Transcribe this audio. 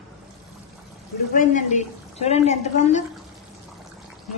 ఉడికిపోయిందండి. చూడండి ఎంత బాగుందో.